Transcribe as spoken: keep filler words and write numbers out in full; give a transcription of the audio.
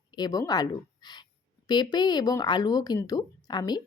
এবং আলু। পেঁপে এবং আলুও কিন্তু আমি।